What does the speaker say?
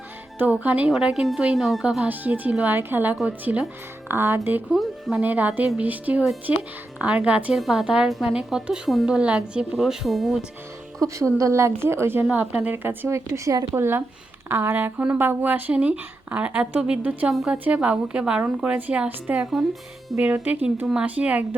তো ওখানেই ওরা কিন্তু এই নৌকা ভাসিয়েছিল আর খেলা করছিল। আর দেখুন মানে রাতে বৃষ্টি হচ্ছে আর গাছের পাতার মানে কত সুন্দর লাগছে, পুরো সবুজ, খুব সুন্দর লাগছে। ওই জন্য আপনাদের কাছেও একটু শেয়ার করলাম। আর এখনও বাবু আসেনি, আর এত বিদ্যুৎ চমকাচ্ছে, বাবুকে বারণ করেছি আসতে এখন বেরোতে, কিন্তু মাসি একদম।